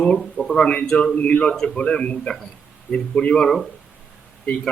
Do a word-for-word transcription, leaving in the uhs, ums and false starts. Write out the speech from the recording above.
কতটা নির্লজ্জ হলে মুখ দেখায়। এর পরিবারও এই।